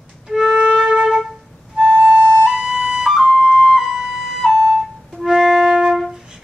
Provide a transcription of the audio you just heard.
(no speech)